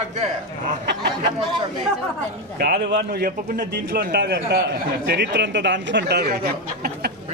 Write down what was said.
కాదు బా, నువ్వు చెప్పకుండా దీంట్లో ఉంటుంది అంట చరిత్ర అంతా దాంట్లో ఉంటుంది.